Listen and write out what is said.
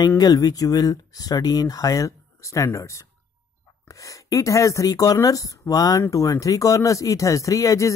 Angle, which you will study in higher standards. It has three corners, 1, 2 and 3 corners. It has three edges.